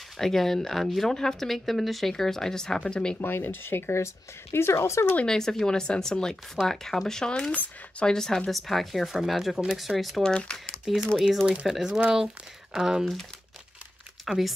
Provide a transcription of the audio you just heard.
Again, you don't have to make them into shakers. I just happen to make mine into shakers. These are also really nice if you want to send some like flat cabochons. So I just have this pack here from Magical Mixery Store. These will easily fit as well. Obviously,